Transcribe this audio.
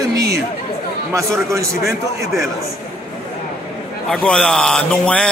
É minha, mas o reconhecimento é delas. Agora, não é.